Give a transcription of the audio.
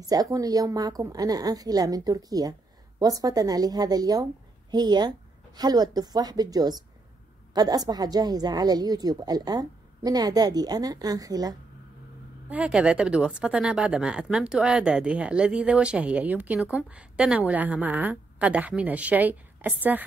سأكون اليوم معكم أنا أنخيلا من تركيا. وصفتنا لهذا اليوم هي حلوى التفاح بالجوز، قد أصبحت جاهزة على اليوتيوب الآن من إعدادي أنا أنخيلا. وهكذا تبدو وصفتنا بعدما أتممت إعدادها، لذيذة وشهية، يمكنكم تناولها مع قدح من الشاي الساخن.